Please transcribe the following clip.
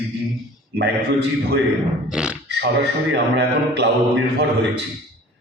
Microchip হয়ে সরাসরি আমরা এখন ক্লাউড নির্ভর হয়েছি।